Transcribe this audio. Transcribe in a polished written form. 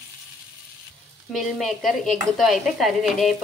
Meal maker ఎగ్తో అయితే curry ready అయిపోయింది.